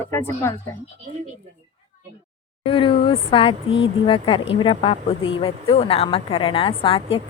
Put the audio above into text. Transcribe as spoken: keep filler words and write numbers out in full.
ಇವರು ಸ್ವಾತಿ ದಿವಾಕರ್ ಇವರ ಪಾಪುದು ಇವತ್ತು ನಾಮಕರಣ. ಸ್ವಾತಿ.